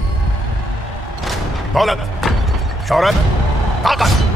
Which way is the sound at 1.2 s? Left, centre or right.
Centre.